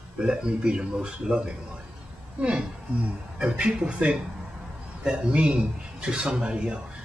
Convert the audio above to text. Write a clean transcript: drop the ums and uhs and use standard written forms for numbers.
Let me be the most loving one. And people think that means to somebody else.